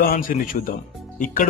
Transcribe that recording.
ఆన్సర్ని చూద్దాం. ఇక్కడ.